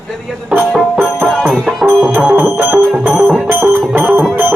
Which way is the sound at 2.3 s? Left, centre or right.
Right.